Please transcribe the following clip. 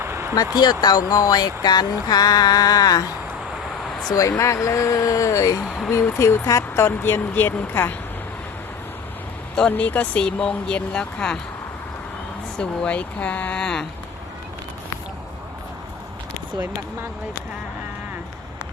มาเที่ยวเต่างอยกันค่ะ สวยมากเลย วิวทิวทัศน์ตอนเย็นๆค่ะ ตอนนี้ก็4 โมงเย็นแล้วค่ะ สวยค่ะ สวยมากๆเลยค่ะ